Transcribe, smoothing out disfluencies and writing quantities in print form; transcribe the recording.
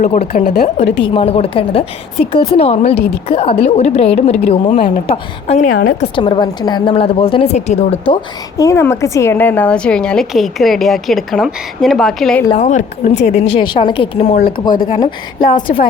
കൊടുക്കേണ്ടത്, ഒരു തീമാണ് കൊടുക്കേണ്ടത്. സിക്കിൾസ് നോർമൽ രീതിക്ക് അതിൽ ഒരു ബ്രൈഡും ഒരു ഗ്രൂമും വേണം കേട്ടോ. അങ്ങനെയാണ് കസ്റ്റമർ പറഞ്ഞിട്ടുണ്ടായിരുന്നത്. നമ്മൾ അതുപോലെ തന്നെ സെറ്റ് ചെയ്ത് കൊടുത്തു. ഇനി നമുക്ക് ചെയ്യേണ്ടത് എന്താണെന്ന് വെച്ച് കഴിഞ്ഞാൽ കേക്ക് റെഡിയാക്കി എടുക്കണം. ഞാൻ ബാക്കിയുള്ള എല്ലാ വർക്കുകളും ചെയ്തതിന് ശേഷമാണ് കേക്കിന്റെ മുകളിലേക്ക് പോയത്. കാരണം ലാസ്റ്റ്.